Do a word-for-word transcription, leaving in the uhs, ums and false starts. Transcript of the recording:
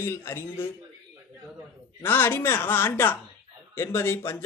அறிந்து நான் அடிமை, அவன் ஆண்டான் என்பதை பஞ்ச.